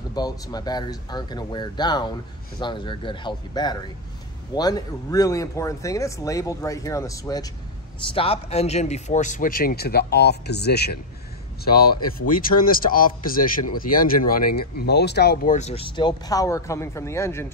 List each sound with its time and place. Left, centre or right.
0.1 s speech: centre